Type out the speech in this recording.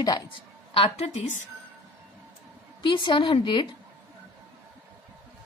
After this, P700.